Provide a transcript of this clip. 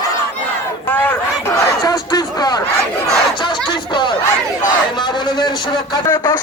Justice for, justice for, এই মা বোনেদের সুরক্ষা।